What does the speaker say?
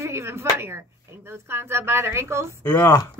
Even funnier. Hang those clowns up by their ankles. Yeah.